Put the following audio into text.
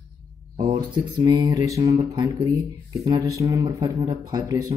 और 6 में rational number find करिए, कितना rational number find करना है, 5 रेशनल।